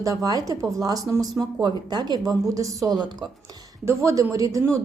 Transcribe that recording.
Додавайте по власному смакові, так як вам буде солодко. Доводимо рідину.